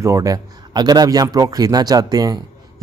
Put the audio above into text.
Road है। अगर आप यहाँ प्लॉट ख़रीदना चाहते हैं।